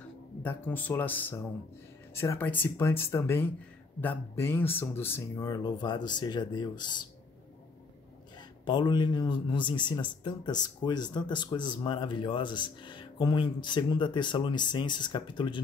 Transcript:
Da consolação. Será participantes também da bênção do Senhor, louvado seja Deus. Paulo nos ensina tantas coisas, tantas coisas maravilhosas, como em 2 Tessalonicenses, capítulo de